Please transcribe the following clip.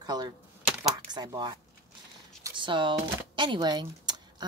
Color box I bought. So anyway,